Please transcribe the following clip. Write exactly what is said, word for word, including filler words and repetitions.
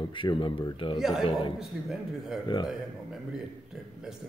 She remembered uh, the yeah, I building. obviously went with her, Yeah. but I have no memory. At, at less than